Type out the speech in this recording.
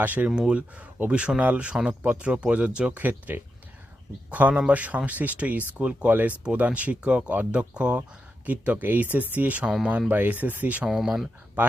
পাশের মূল অভিশনাল সনদপত্র প্রযোজ্য ক্ষেত্রে। খ নম্বর, সংশ্লিষ্ট স্কুল কলেজ প্রধান শিক্ষক, অধ্যক্ষ কর্তৃক এইচএসসি সমমান বা এসএসসি সমমান।